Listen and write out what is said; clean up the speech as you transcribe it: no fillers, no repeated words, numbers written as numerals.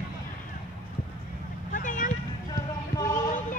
เข้าใจยัง